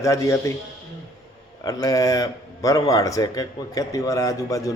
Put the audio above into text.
જાજી હતી, એટલે ભરવાડ છે કે કોઈ ખેતીવાળા આજુબાજુ.